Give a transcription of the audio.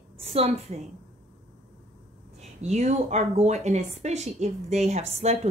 something, you are going, and especially if they have slept with